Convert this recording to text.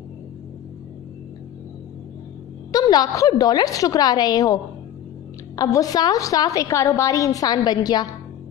तुम लाखों डॉलर्स ठुकरा रहे हो। अब वो साफ साफ एक कारोबारी इंसान बन गया।